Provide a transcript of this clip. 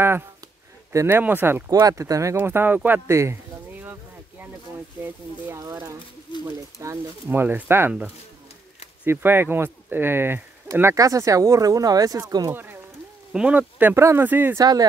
Tenemos al cuate también. ¿Cómo está el cuate? Hola, amigo, pues aquí ando con ustedes un día ahora molestando. Molestando. Sí, fue como en la casa se aburre uno a veces, como uno temprano sí sale.